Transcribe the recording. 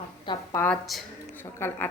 8:05, সকাল।